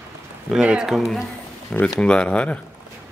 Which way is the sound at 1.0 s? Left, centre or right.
Centre.